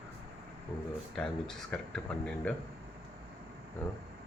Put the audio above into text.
ఇంకో టైం వచ్చేసి కరెక్ట్ 12.